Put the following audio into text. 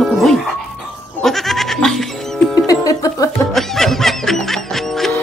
Uy. Oh.